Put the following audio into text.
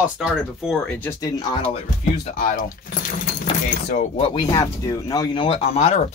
Started before, it just didn't idle. It refused to idle. Okay, so what we have to do, no, you know what? I might have